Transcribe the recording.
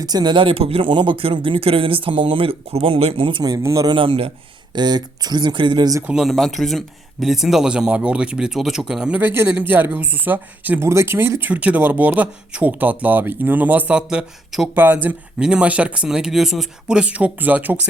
Neler yapabilirim ona bakıyorum. Günlük görevlerinizi tamamlamayı kurban olayım unutmayın. Bunlar önemli. Turizm kredilerinizi kullanın. Ben turizm biletini de alacağım abi. Oradaki bileti, o da çok önemli. Ve gelelim diğer bir hususa. Şimdi burada kime gidiyor? Türkiye'de var bu arada. Çok tatlı abi. İnanılmaz tatlı. Çok beğendim. Milli maçlar kısmına gidiyorsunuz. Burası çok güzel. Çok